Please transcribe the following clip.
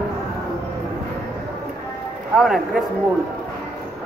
Awa na Grèce moi.